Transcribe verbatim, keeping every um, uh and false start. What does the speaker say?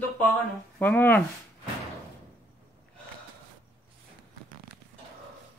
Look pa ano. One more.